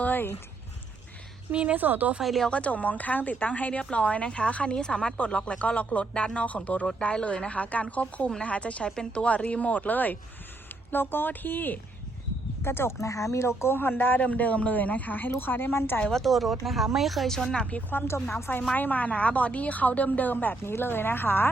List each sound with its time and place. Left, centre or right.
0.0 s a sound: left
1.5 s a woman's voice: right
2.2 s speech: centre
2.5 s a woman's voice: left
12.6 s a woman's voice: left
13.0 s speech: left
13.7 s a woman's voice: left
15.4 s a woman's voice: left
16.2 s speech: centre
17.3 s speech: centre
18.7 s a woman's voice: left